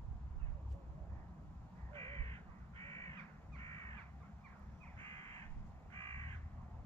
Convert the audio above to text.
(no speech)